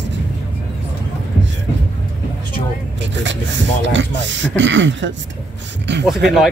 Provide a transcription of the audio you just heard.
It's Jordan, my lad's mate. What's it been like?